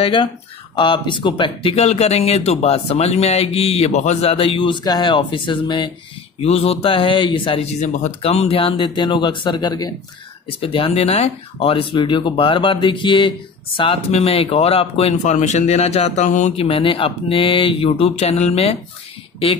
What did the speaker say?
जाएगा। आप इसको प्रैक्टिकल करेंगे तो बात समझ में आएगी। ये बहुत ज़्यादा यूज़ का है, ऑफिसेज में यूज़ होता है। ये सारी चीज़ें बहुत कम ध्यान देते हैं लोग अक्सर करके, इस पे ध्यान देना है और इस वीडियो को बार बार देखिए। साथ में मैं एक और आपको इन्फॉर्मेशन देना चाहता हूँ कि मैंने अपने यूट्यूब चैनल में एक